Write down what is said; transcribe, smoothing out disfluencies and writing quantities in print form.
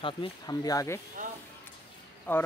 साथ में हम भी आ गए। और।